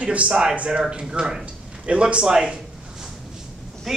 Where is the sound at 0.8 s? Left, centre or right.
Centre.